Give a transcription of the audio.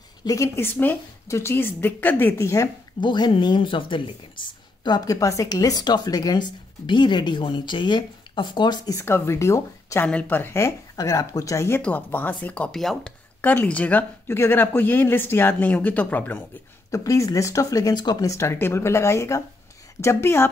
लेकिन इसमें जो चीज़ दिक्कत देती है वो है names of the ligands. तो आपके पास एक list of ligands भी रेडी होनी चाहिए। ऑफ कोर्स इसका वीडियो चैनल पर है, अगर आपको चाहिए तो आप वहां से कॉपी आउट कर लीजिएगा, क्योंकि अगर आपको ये लिस्ट याद नहीं होगी तो प्रॉब्लम होगी। तो please list of ligands को अपने स्टडी टेबल पर लगाइएगा। जब भी आप